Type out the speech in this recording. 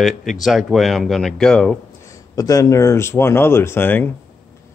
Exact way I'm going to go. But then there's one other thing.